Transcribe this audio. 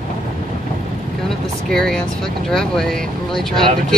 Going up the scary ass fucking driveway. I'm really trying to keep.